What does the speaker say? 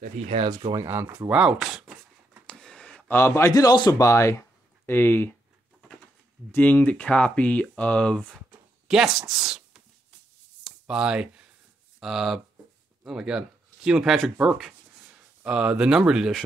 that he has going on throughout. But I did also buy a dinged copy of Guests by, oh my God, Kealan Patrick Burke, the numbered edition.